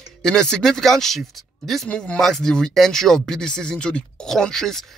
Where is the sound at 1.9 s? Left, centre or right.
Centre.